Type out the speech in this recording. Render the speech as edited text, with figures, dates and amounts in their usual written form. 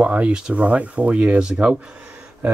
What I used to write 4 years ago.